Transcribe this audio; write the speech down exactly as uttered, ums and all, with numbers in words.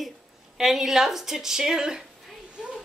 And he loves to chill.